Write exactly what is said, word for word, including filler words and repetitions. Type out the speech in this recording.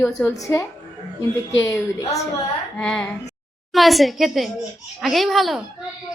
চলছে, কিন্তু কেউ দেখছে না। হ্যাঁ, আছে খেতে আগেই ভালো।